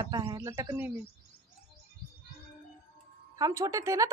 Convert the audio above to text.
है लटकने में। हम छोटे थे ना।